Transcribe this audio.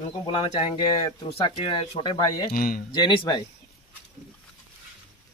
उनको बुलाना चाहेंगे, त्रुषा के छोटे भाई है जेनिस भाई।